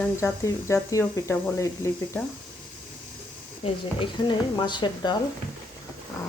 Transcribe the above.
জাতীয় পিঠা বলে ইডলি পিঠা। এই যে এখানে মাছের ডাল।